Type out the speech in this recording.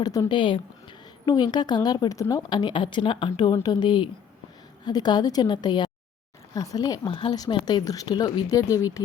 పడుతుంటే నువ్వు ఇంకా కంగారు పెడుతున్నావు అని అర్చన అంటూ ఉంటుంది. అది కాదు చిన్నత్తయ్య, అసలే మహాలక్ష్మి అత్తయ్య దృష్టిలో విద్యాదేవి.